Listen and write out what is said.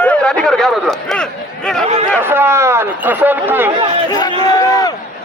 राणीकर घ्या बाजूला. किसन, किसन किंग.